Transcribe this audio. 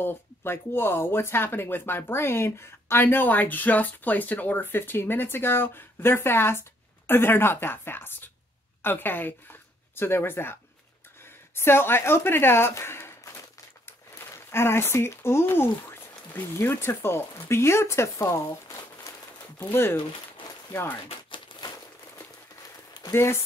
Like, whoa, what's happening with my brain? I know I just placed an order 15 minutes ago. They're fast. They're not that fast. Okay, so there was that. So I open it up and I see, ooh, beautiful, beautiful blue yarn. This